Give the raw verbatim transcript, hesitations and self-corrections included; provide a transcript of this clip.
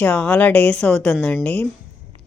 చాలా డేస్ అవుతుందండి.